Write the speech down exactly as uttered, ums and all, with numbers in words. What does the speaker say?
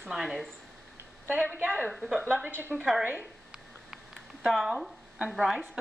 Mine is. So here we go. We've got lovely chicken curry, dal and rice.